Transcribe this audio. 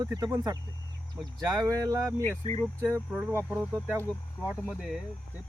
तिथं पण साठते. मग ज्या वेळेला मी SV ग्रुपचे प्रोडक्ट वापरत होतो, त्या प्लॉटमध्ये ते.